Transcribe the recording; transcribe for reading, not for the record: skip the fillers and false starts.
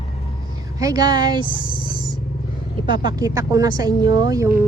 Hi guys! Ipapakita ko na sa inyo yung